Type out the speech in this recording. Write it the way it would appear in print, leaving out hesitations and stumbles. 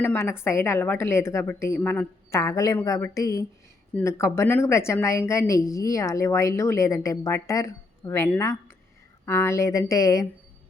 మనకు సైడ్ అలవాటు లేదు కాబట్టి మనం తాగలేము కాబట్టి కొబ్బరి నూనెకు ప్రత్యామ్నాయంగా నెయ్యి, ఆలివ్ ఆయిల్, లేదంటే బటర్, వెన్న, లేదంటే.